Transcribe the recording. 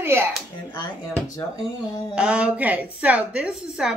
And I am Joanne. Okay, so this is our